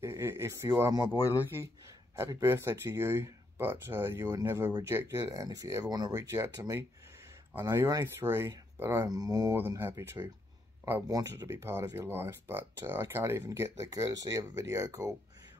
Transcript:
If you are my boy Lukey, happy birthday to you, but you were never rejected, and if you ever want to reach out to me, I know you're only 3, but I am more than happy to. I wanted to be part of your life, but I can't even get the courtesy of a video call